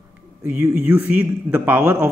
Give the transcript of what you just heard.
You see the power of